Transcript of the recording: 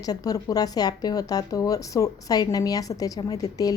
त्याच्यात भरपूर असे आप्पे होतात. वर साईडनं मी असं त्याच्यामध्ये तेल.